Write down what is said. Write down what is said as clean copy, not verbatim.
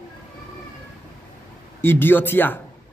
Idiotiya.